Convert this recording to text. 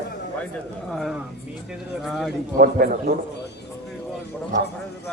Phone పైన చూడు.